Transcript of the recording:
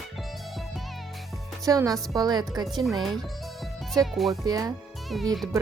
Це у нас палетка тіней, це копія від